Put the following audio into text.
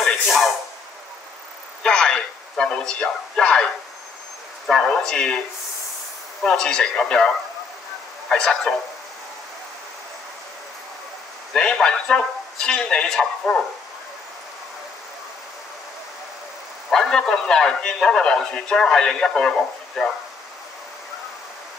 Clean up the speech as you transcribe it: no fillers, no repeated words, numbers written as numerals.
嚟之後，一係就冇自由，一係就好似高志成咁樣係失蹤。李文足千里尋夫，揾咗咁耐，見到個王全璋係另一個嘅王全璋。